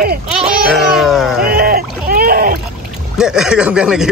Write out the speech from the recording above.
Con này.